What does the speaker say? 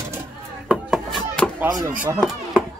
பாதுகாப்பா.